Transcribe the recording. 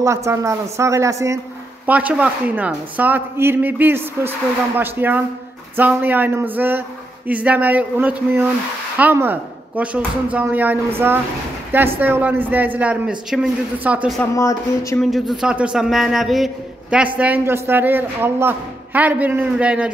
Allah canlarını sağ eləsin. Bakı vaxtı ilə saat 21:00-dan başlayan canlı yayınımızı izləməyi unutmayın. Hamı qoşulsun canlı yayınımıza. Dəstək olan izləyicilərimiz, kimin gücü çatırsa maddi, kimin gücü çatırsa mənəvi dəstəyin göstərir. Allah hər birinin ürəyinə.